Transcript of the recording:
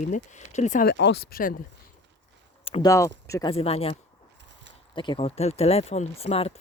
Czyli cały osprzęt do przekazywania, tak jak telefon, smartfon.